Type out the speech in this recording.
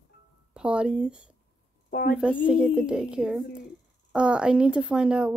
Potties. Investigate the daycare. I need to find out.